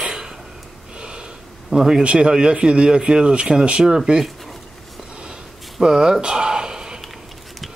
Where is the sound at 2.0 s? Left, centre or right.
Right.